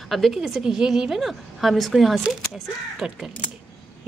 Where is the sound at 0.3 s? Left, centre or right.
Centre.